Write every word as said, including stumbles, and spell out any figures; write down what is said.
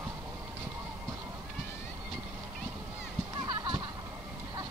(no speech)